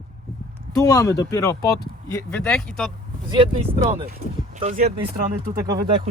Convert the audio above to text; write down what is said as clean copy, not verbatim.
Tu mamy dopiero wydech i to z jednej strony. To z jednej strony tu tego wydechu.